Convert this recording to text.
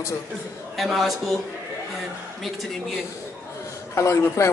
At my high school and make it to the NBA. How long you been playing?